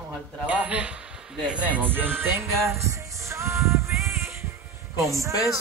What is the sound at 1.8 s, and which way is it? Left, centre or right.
Music, right.